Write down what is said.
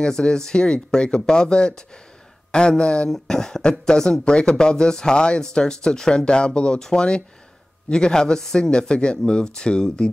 As it is here, you break above it, and then it doesn't break above this high and starts to trend down below 20, you could have a significant move to the